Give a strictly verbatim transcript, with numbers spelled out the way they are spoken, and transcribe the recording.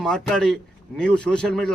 మాట్లాడి నీవు social media.